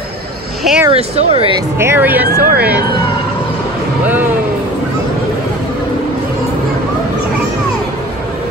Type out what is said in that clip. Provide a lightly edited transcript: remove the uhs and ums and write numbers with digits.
Herrerasaurus. Herrerasaurus. Whoa.